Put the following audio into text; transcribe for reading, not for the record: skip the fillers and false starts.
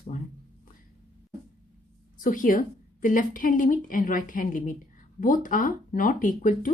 1. So here the left hand limit and right hand limit both are not equal to.